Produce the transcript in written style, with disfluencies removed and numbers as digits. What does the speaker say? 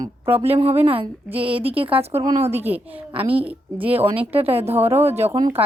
Problem হবে না যে এদিকে কাজ করবো না ওদিকে। আমি যে অনেকটা ধরো যখন।